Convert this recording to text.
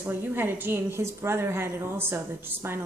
Well, you had a gene, his brother had it also, the spinal.